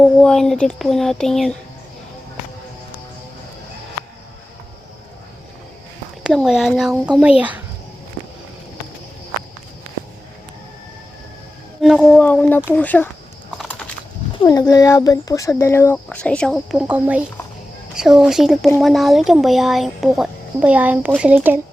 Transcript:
Kukuhain na din po natin yan. Wait lang, wala na akong kamay ah. Nakuha ko na po siya. Oh, naglalaban po sa dalawa, sa isa ko pong kamay. So, kung sino pong manalo dyan, bayain po sila dyan.